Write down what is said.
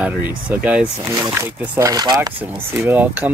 Battery. So guys, I'm gonna take this out of the box and we'll see if it all comes.